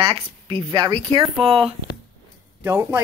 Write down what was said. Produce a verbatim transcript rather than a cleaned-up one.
Max, be very careful. Don't like.